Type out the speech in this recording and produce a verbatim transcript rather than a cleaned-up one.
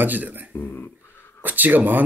マジでね。うん。口が回ん